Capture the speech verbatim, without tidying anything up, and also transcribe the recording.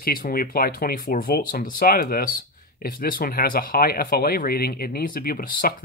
Case when we apply twenty-four volts on the side of this, if this one has a high F L A rating, it needs to be able to suck